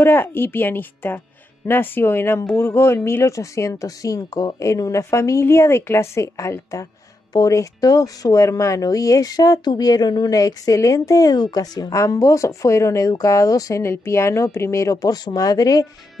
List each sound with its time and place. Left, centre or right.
0.0 s a woman's voice: left